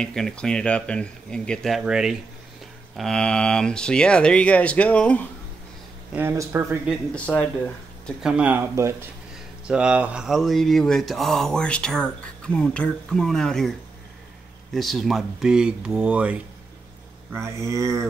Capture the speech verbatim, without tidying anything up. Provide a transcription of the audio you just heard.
Gonna clean it up and, and get that ready. Um, so yeah, there you guys go. Yeah, Miss Perfect didn't decide to, to come out, but so I'll, I'll leave you with, oh, where's Turk? Come on, Turk, come on out here. This is my big boy right here.